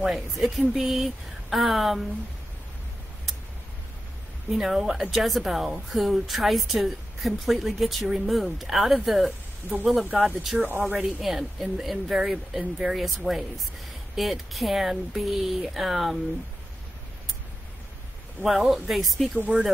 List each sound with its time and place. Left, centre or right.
0.0 s a woman's voice: centre
4.5 s a woman's voice: centre
18.4 s a woman's voice: centre
19.3 s speech: right